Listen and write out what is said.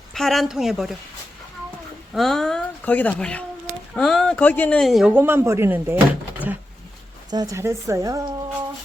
파란 통에 버려. 어, 거기다 버려. 어, 거기는 요거만 버리는 데야. 자, 잘했어요.